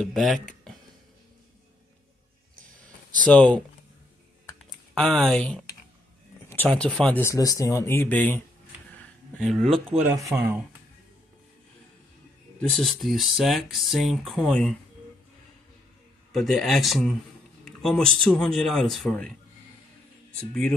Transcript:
The back. So I tried to find this listing on eBay, and look what I found. This is the exact same coin, but they're asking almost $200 for it. It's a beautiful.